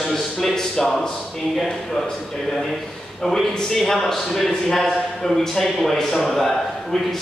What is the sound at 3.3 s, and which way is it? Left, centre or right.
A man's voice, centre.